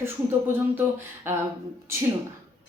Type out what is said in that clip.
সুতো পর্যন্ত ছিল না।